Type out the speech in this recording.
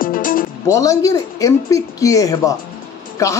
Balangir MP କିଏ ହେବା? କାହା?